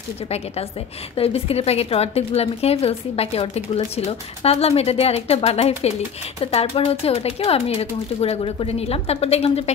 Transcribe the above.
বিস্কিটের প্যাকেট আছে, তো এই বিস্কিটের প্যাকেটের অর্ধেকগুলো আমি খেয়ে ফেলছি, বাকি অর্ধেকগুলো ছিল, ভাবলাম এটা দিয়ে আরেকটা বানাই ফেলি। তো তারপর হচ্ছে ওটাকেও আমি এরকম একটু গুঁড়া গুঁড়ো করে নিলাম। তারপর দেখলাম যে